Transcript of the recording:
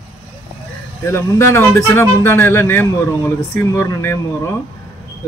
இதில் முந்தானை வந்துச்சுன்னா முந்தானையெல்லாம் நேம் வரும் உங்களுக்கு, சீமோர்னு நேம் வரும்.